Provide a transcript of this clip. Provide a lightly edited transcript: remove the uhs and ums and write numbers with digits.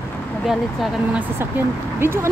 Magalit sa akin mga sasakyan. Video.